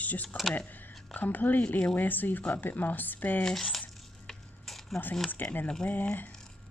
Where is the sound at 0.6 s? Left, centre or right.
Left.